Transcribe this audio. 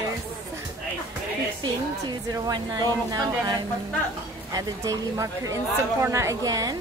15 2019. Now I'm at the daily market in Semporna again.